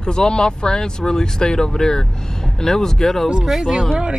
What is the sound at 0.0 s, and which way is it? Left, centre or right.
Speech, left.